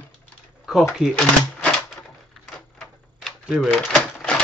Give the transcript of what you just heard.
cock it and do it.